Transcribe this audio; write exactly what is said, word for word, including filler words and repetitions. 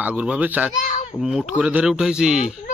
মাগুর ভাবে মুট করে ধরে উঠাইছি।